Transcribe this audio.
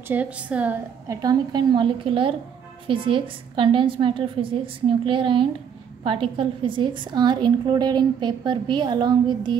Subjects atomic and molecular physics, condensed matter physics, nuclear and particle physics are included in paper B along with.